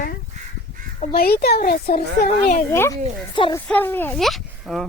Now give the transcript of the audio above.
ಬೈತವ್ರೆ sir ಸರಿಯಾಗೆ sir ಸರಿಯಾಗೆ. ಹಾಂ.